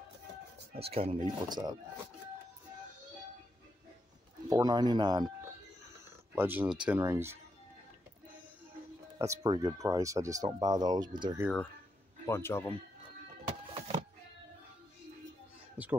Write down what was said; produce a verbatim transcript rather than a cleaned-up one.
That's kinda neat. What's that? four ninety-nine. Legend of the Ten Rings. That's a pretty good price. I just don't buy those, but they're here. A bunch of them. Let's go.